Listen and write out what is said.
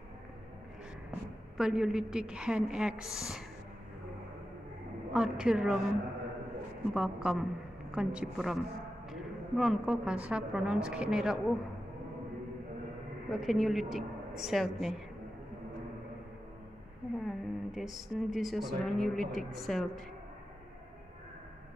Paleolithic hand axe, Attirampakkam, Kanchipuram. Bron ko khasa pronounce khenai rao. Bo khe Neolithic salt ni. And this is also Neolithic salt.